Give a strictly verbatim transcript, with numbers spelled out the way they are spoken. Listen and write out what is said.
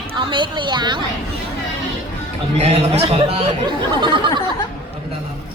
เอาเมกเลี้ยง แกเราไม่ชอบได้ เราเป็นดารา